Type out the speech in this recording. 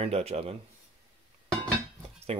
Dutch oven. This thing